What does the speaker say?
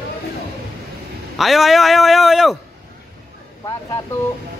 Ayo, ayo, ayo, ayo, ayo. 41.